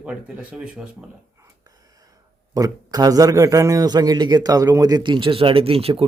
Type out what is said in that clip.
पाडतील असा विश्वास मला. बरं, खासदार गटाने सांगितले की तासगावमध्ये 300-350 कोटी.